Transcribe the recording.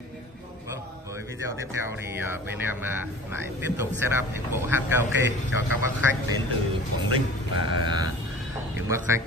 Vâng, với video tiếp theo thì bên em lại tiếp tục set up những bộ hát karaoke cho các bác khách đến từ Quảng Ninh và những bác khách.